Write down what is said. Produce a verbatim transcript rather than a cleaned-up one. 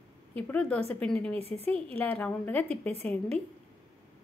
ఇప్పుడు దోశ పిండిని వేసేసి ఇలా రౌండ్గా తిప్పేసేయండి.